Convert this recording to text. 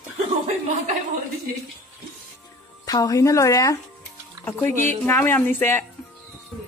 ꯊꯥꯎ ꯍꯩꯅ ꯂꯣꯏꯔꯦ꯫ ꯑꯩꯈꯣꯏꯒꯤ ꯉꯥ ꯃꯌꯥꯝꯅꯤꯁꯦ꯫